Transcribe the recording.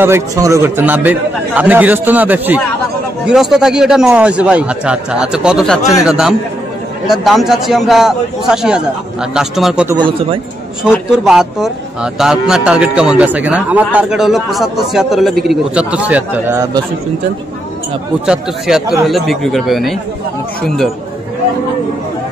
সংগ্রহ করছেন না? আপনি গৃহস্থ না ব্যবসায়িক? গৃহস্থ থাকি, এটা নেওয়া হয়েছে ভাই। আচ্ছা আচ্ছা আচ্ছা, কত চাচ্ছেন এটা দাম? এটার দাম চাচ্ছি আমরা 85,000। আর কাস্টমার কত বলেছে ভাই? 70 72। তা আপনার টার্গেট কেমন বেচা কিনা? আমার টার্গেট হলো 75 76 হলে বিক্রি করতে। 75 76। দর্শক শুনছেন, 75 76 হলে বিক্রি করবে উনি। অনেক সুন্দর।